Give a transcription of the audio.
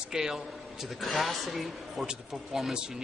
Scale, to the capacity, or to the performance you need.